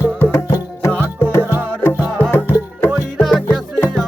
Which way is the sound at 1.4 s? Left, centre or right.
Right.